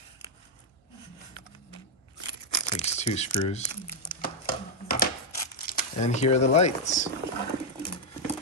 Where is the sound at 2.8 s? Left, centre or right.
Centre.